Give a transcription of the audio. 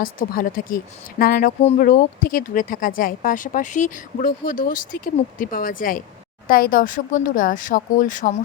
স্বাস্থ্য ভালো থাকে, নানা রকম রোগ থেকে দূরে থাকা যায়, পাশাপাশি গ্রহ দোষ থেকে মুক্তি পাওয়া যায়। তাই দর্শক বন্ধুরা, সকল সমস্যা।